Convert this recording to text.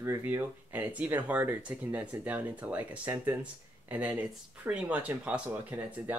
Review, and it's even harder to condense it down into like a sentence, and then it's pretty much impossible to condense it down.